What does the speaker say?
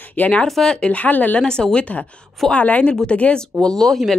يعني عارفه الحلة اللي أنا سويتها فوق على عين البوتاجاز والله ما.